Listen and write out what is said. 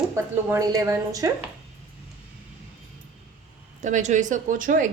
પતલું વણી લેવાનું છે. તમે જોઈ શકો છો.